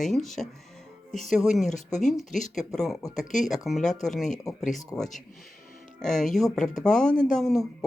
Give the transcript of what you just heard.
Інше. І сьогодні розповім трішки про отакий акумуляторний оприскувач. Його придбала недавно.